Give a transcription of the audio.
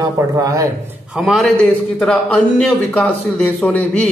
पड़ रहा है। हमारे देश की तरह अन्य विकासशील देशों ने भी।